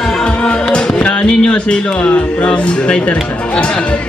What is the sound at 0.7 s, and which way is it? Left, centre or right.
Music, left.